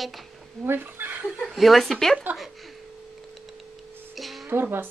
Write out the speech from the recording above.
Ой. Велосипед? Дорбасы.